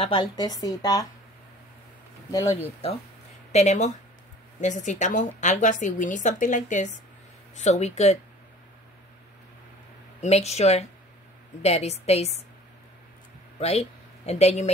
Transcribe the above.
La partecita del hoyito. Necesitamos algo así. We need something like this so we could make sure that it stays right. And then you make